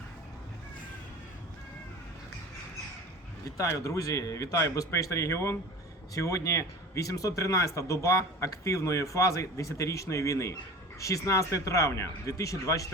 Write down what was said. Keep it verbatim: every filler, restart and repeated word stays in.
Вітаю, друзі! Вітаю, безпечний регіон. Сьогодні вісімсот тринадцята доба активної фази десятирічної війни. шістнадцяте травня дві тисячі двадцять четвертого.